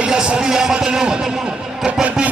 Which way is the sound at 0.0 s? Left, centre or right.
Centre.